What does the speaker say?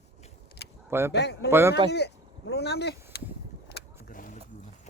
ปล่อยมันไป ปล่อยมันไป มาลงน้ำดิ มันก็ลึกอยู่นะ